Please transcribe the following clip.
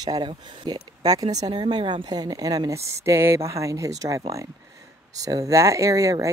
Shadow. Get back in the center of my round pen, and I'm going to stay behind his driveline. So that area right